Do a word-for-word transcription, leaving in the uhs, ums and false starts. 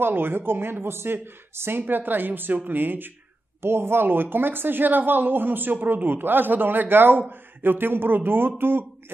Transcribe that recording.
Valor. Eu recomendo você sempre atrair o seu cliente por valor. E como é que você gera valor no seu produto? Ah, Jordão, legal, eu tenho um produto.